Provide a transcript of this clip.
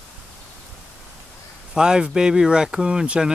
Five baby raccoons and